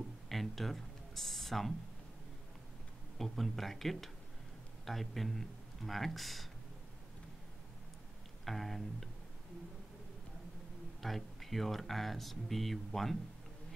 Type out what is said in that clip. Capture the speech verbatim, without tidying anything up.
Enter sum, open bracket, type in max and type here as B one.